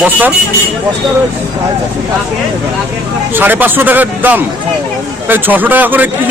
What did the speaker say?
বস্তার 550 টাকার দাম, তাই 600 টাকা করে কি।